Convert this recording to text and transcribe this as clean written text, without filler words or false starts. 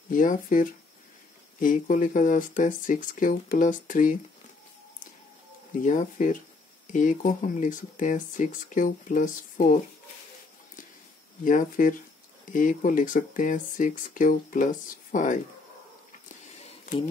या फिर ए को लिखा जा सकता है 6q plus 3, या फिर ए को हम लिख सकते हैं 6q plus 4, या फिर ए को लिख सकते हैं 6q plus 5।